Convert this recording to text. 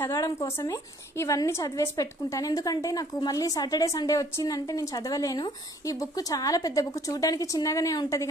చదవడం కోసమే ఇవన్నీ చదివేసి పెట్టుకుంటాను. ఎందుకంటే నాకు మళ్ళీ సాటర్డే సండే వచ్చిందంటే నేను చదవలేను. ఈ బుక్ చాలా పెద్ద బుక్, చూడడానికి చిన్నగానే ఉంటుంది.